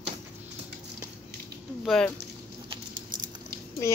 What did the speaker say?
But.